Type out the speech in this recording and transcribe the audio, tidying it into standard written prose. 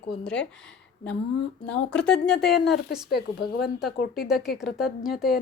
ಅಂದರೆ ನಾವು ಕೃತಜ್ಞತೆಯನ್ನು ಅರ್ಪಿಸಬೇಕು. ಭಗವಂತ ಕೊಟ್ಟಿದ್ದಕ್ಕೆ ಕೃತಜ್ಞತೆಯನ್ನು.